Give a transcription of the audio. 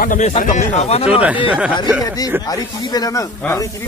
Ari, ari, ari TV beda na. Ari TV.